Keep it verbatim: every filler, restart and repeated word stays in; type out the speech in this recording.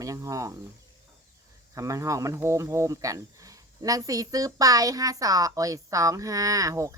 มันยังห้องอยู่ คำมันห้องมันโฮมโฮมกัน นางสีซื้อไปห้าสองโอ้ยสองห้าหก